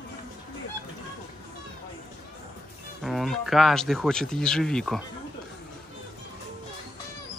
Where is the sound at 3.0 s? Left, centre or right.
Centre.